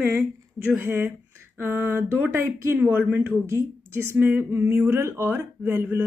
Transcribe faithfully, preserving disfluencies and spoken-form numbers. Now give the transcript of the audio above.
में जो है दो टाइप की इन्वॉल्वमेंट होगी, जिसमें म्यूरल और वेल्वुलर।